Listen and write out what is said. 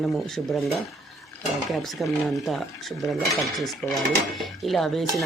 మనము శుభ్రంగా క్యాప్సికమ్ అంతా శుభ్రంగా కట్ చేసుకోవాలి. ఇలా వేసిన.